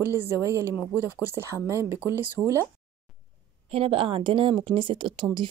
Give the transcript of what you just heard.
كل الزوايا اللي موجودة في كرسي الحمام بكل سهولة. هنا بقى عندنا مكنسة التنظيف.